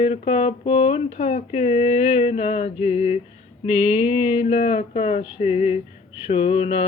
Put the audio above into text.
কাঁপন থাকে না যে নীল আকাশে সোনা।